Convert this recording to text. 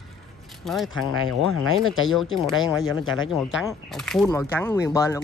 Nói thằng này ủa hồi nãy nó chạy vô chứ màu đen mà giờ nó chạy lại cái màu trắng, full màu trắng nguyên bên luôn.